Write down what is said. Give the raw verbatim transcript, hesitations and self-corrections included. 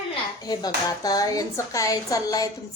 हे बघा, आता यांचं काय चाललंय तुमचं.